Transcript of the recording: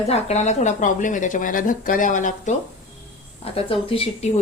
झाकणाला थोडा प्रॉब्लेम आहे, त्याच्यामुळे याला धक्का द्यावा लागतो. आता चौथी शिट्टी.